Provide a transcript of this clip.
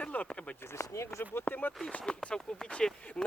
Szarlotka będzie ze śniegu, żeby było tematycznie i całkowicie.